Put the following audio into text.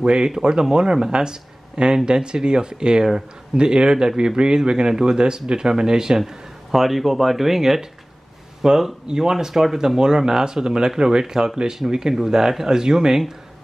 Weight or the molar mass and density of air. The air that we breathe, we're going to do this determination. How do you go about doing it? Well, you want to start with the molar mass or the molecular weight calculation. We can do that assuming